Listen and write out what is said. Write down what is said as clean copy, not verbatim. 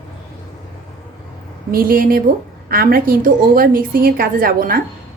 মিলিয়ে নেব। আমরা কিন্তু ওভার মিক্সিংয়ের কাজে যাব না।